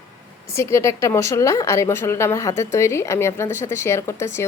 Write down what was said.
Secret একটা মশলা, আর এই মশলাটা আমার হাতে তৈরি, আমি আপনাদের সাথে শেয়ার করতেছি।